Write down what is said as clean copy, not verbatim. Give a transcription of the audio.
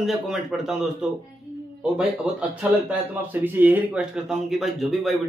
Comment पढ़ता हूँ दोस्तों, और भाई बहुत अच्छा लगता है। तो मैं आप सभी से यही रिक्वेस्ट करता हूँ कि भाई जो भी भाई।